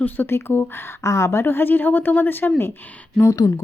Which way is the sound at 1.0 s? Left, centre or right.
Left.